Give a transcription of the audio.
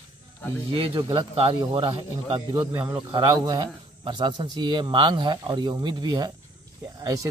ये जो गलत कार्य हो रहा है, इनका विरोध में हम लोग खड़ा हुए हैं। प्रशासन से ये मांग है और ये उम्मीद भी है कि ऐसे।